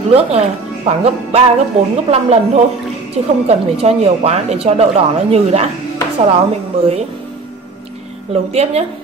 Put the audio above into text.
Nước khoảng gấp 3, gấp 4, gấp 5 lần thôi, chứ không cần phải cho nhiều quá, để cho đậu đỏ nó nhừ đã. Sau đó mình mới nấu tiếp nhé.